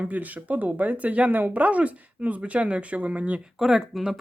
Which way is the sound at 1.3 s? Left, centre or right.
Right.